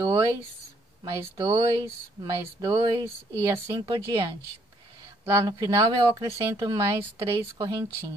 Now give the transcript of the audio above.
2, mais 2, mais 2 e assim por diante. Lá no final eu acrescento mais 3 correntinhas.